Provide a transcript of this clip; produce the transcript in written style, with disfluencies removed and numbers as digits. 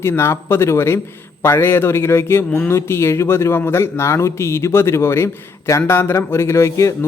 140 രൂപ വരെയും, പഴയത് ഒരു കിലോയ്ക്ക് 370 രൂപ മുതൽ 420 രൂപ വരെയും, രണ്ടാം തരം ഒരു കിലോയ്ക്ക്.